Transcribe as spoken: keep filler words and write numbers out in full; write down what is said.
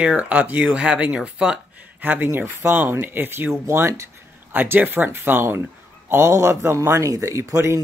Of you having your phone, having your phone, if you want a different phone, all of the money that you put in.